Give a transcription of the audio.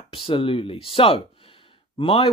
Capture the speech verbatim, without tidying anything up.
Absolutely. So, my